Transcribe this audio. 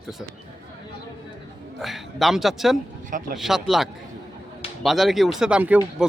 দাম চাচ্ছেন 7 লাখ। বাজারে কি উঠছে দাম কেউ?